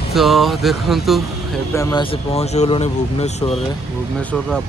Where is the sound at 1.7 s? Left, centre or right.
Centre.